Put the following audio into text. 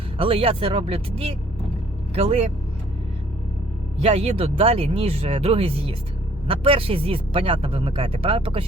Але я це роблю тоді, коли я їду далі, ніж другий з'їзд. На перший з'їзд, понятно, ви вмикаєте правий показчик.